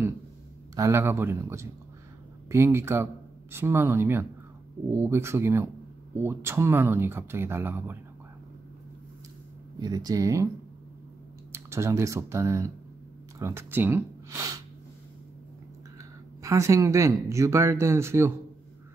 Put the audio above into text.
날아가 버리는 거지. 비행기 값 10만 원이면 500석이면 5천만 원이 갑자기 날아가 버리는 거야. 이해됐지? 저장될 수 없다는 그런 특징. 파생된, 유발된 수요.